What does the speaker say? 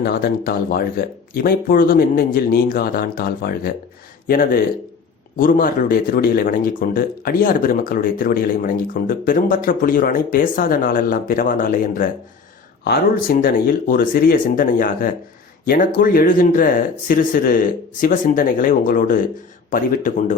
நாதன் தாள் வாழ்க, இமைப்பொழுதும் என்னெஞ்சில் நீங்காதான் தாழ் வாழ்க. எனது குருமார்களுடைய திருவடிகளை வணங்கிக் கொண்டு, அடியார் பெருமக்களுடைய திருவடிகளை வணங்கிக் கொண்டு, பெரும்பற்ற புலியூரானை பேசாத நாளெல்லாம் பிறவா நாளே என்ற அருள் சிந்தனையில் ஒரு சிறிய சிந்தனையாக எனக்குள் எழுகின்ற சிறு சிறு சிவ சிந்தனைகளை உங்களோடு பதிவிட்டு கொண்டு